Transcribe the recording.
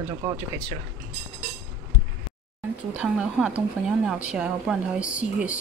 分钟过后就可以吃了。煮汤的话，冬粉要捞起来哦，不然它会吸越吸。